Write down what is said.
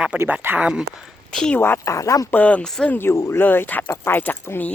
ปฏิบัติธรรมที่วัดล่ำเปิงซึ่งอยู่เลยถัดออกไปจากตรงนี้